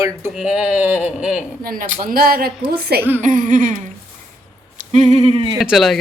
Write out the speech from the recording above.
ನನ್ನ ಬಂಗಾರ ಕೂಸೆ. ಚಲೋ.